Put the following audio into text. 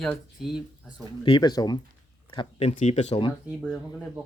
ยวสีผสม สีผสมครับเป็นสีผสม แล้วสีเบอร์มันก็เลยบ่